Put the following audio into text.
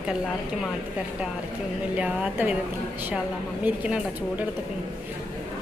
എല്ലാവർക്കും മാറ്റി തരട്ടെ, ആർക്കും ഒന്നുമില്ലാത്ത വിധത്തിൽ ഇൻഷാ അല്ലാ. മമ്മി ഇരിക്കണുണ്ടോ? ചൂടെടുത്തിരിക്കുന്നു.